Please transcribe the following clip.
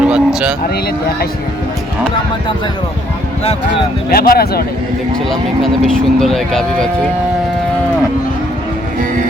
বাচ্চা। আর এলে দেখাইস না। ব্যাপার আছে অনেক। দেখছিলাম এখানে বেশ সুন্দর এক গাভী বাছুর।